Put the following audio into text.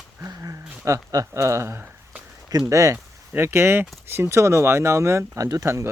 근데 이렇게 신초가 너무 많이 나오면 안 좋다는 거예요.